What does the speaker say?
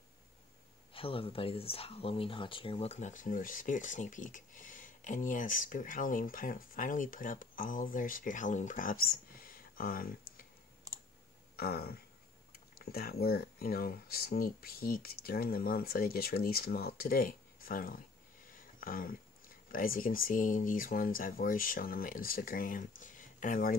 Hello everybody, this is Halloween Hot here. Welcome back to another Spirit Sneak Peek. And yes, Spirit Halloween finally put up all their Spirit Halloween props that were, you know, sneak peeked during the month, so they just released them all today, finally. But as you can see, these ones I've already shown on my Instagram, and I've already